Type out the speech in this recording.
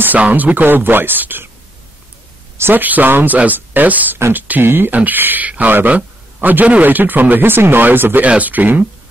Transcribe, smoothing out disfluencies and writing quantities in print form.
Sounds we call voiced. Such sounds as S and T and sh, however, are generated from the hissing noise of the airstream.